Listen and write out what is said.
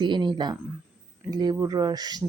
দিয়ে নিলাম লেবুর রস।